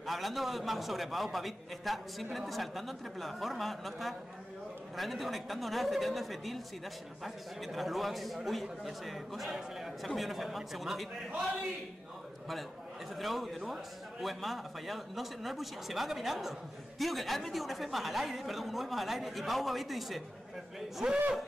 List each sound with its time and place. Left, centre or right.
0.0 s a woman's voice: centre
13.1 s a woman's voice: centre